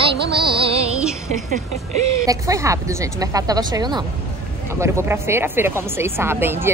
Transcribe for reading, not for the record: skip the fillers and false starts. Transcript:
Ai, mamãe! Até que foi rápido, gente. O mercado tava cheio, não. Agora eu vou pra feira. A feira, como vocês sabem, dia